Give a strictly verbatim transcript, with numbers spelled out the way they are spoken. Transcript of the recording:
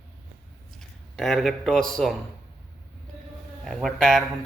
Tyre গার্ডটা অসম, একবার tyre.